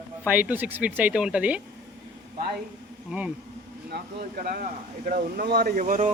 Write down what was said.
5 to 6 feets అయితే ఉంటుంది. Bye. నాకు ఇక్కడ ఉన్నవారు ఎవరో.